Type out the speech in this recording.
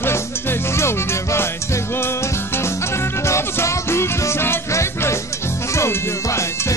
Say show you right. Say what? I don't know song, y'all can't play. Show you right. Say